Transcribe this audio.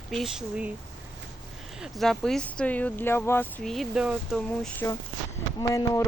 Пішли. Записую для вас відео, тому що в мене.